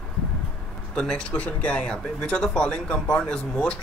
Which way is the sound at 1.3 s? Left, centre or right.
Left.